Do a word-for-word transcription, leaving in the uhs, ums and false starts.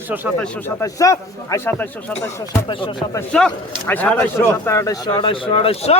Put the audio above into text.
সাতাইশশো সাতাইশশো আই সাতাইশশো সাতাইশশো সাতাইশশো সাতাইশশো আই সাতাইশশো সাতাশ আঠাইশশো আঠাইশশো আঠাইশশো।